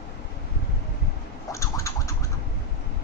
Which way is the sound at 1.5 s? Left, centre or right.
Centre.